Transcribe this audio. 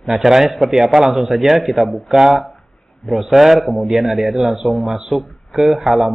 Nah, caranya seperti apa? Langsung saja kita buka browser, kemudian adik-adik langsung masuk ke halaman.